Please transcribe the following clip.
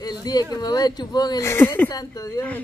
El día que me voy a chupón el Noel, santo Dios.